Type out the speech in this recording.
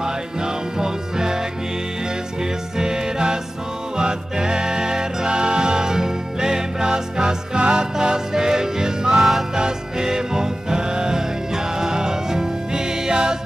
Mas não consegue esquecer a sua terra. Lembra as cascatas, verdes matas e montanhas e as